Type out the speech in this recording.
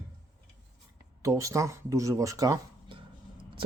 Товста, дуже важка.